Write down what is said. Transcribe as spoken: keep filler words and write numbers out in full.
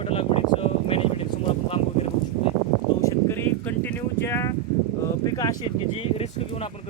लागवडीचं मॅनेजमेंट समोर आपण बांबू वगैरे बघू शकतो. तो शेतकरी कंटिन्यू ज्या अ, पिकं अशी आहेत की जी रिस्क घेऊन आपण.